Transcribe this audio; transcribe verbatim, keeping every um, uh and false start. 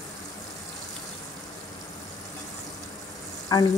आणि.